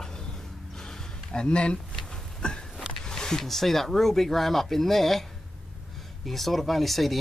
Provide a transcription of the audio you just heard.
And then you can see that real big ram up in there. You can sort of only see the